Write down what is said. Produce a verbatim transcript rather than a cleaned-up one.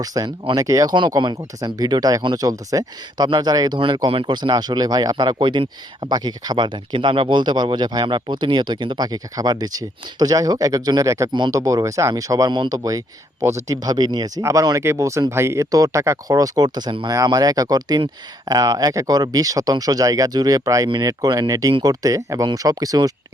করছেন, অনেকে এখনও কমেন্ট করতেছেন, ভিডিওটা এখনও চলতেছে। তো আপনারা যারা এই ধরনের কমেন্ট করছেন, আসলে ভাই আপনারা কয়দিন পাখিকে খাবার দেন? কিন্তু আমরা বলতে পারবো যে ভাই আমরা প্রতিনিয়ত কিন্তু পাখিকে খাবার দিচ্ছি। তো যাই হোক, এক একজনের এক এক মন্তব্য রয়েছে, আমি সবার মন্তব্যই পজিটিভভাবেই নিয়েছি। আবার অনেকেই বলছেন ভাই এত টাকা খরচ করতেছেন, মানে আমার এক একর তিন এক একর বিশ শতাংশ জায়গা জুড়ে প্রায় মিনিট নেটিং করতে এবং সব কিছু।